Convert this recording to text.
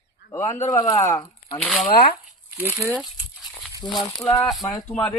ও আন্দর বাবা, আন্দর বাবা, কি হয়েছে? তোমার পোলা মানে তোমার।